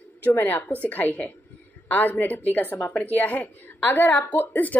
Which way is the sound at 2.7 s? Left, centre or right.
Left.